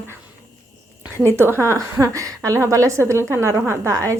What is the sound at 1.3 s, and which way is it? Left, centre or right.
A woman's voice, right.